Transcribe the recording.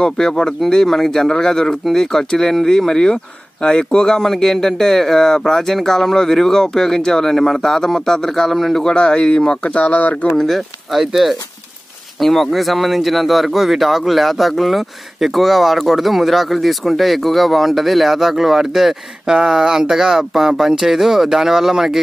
ఉపయోగపడుతుంది. మనకి జనరల్గా దొరుకుతుంది, ఖర్చు లేనిది. మరియు ఎక్కువగా మనకి ఏంటంటే ప్రాచీన కాలంలో విరివిగా ఉపయోగించేవాళ్ళండి. మన తాత ముత్తాతల కాలం నుండి కూడా ఈ మొక్క చాలా వరకు ఉంది. అయితే ఈ మొక్కకి సంబంధించినంత వరకు వీటి ఆకులు లేతాకులను ఎక్కువగా వాడకూడదు. ముదిరాకులు తీసుకుంటే ఎక్కువగా బాగుంటుంది. లేతాకులు వాడితే అంతగా పనిచేయదు. దానివల్ల మనకి.